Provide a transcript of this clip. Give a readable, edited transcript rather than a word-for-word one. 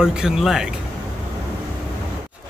Broken leg.